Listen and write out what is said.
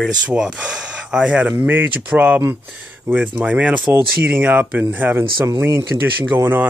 Swap. I had a major problem with my manifolds heating up and having some lean condition going on.